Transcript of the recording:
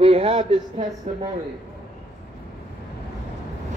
We have this testimony.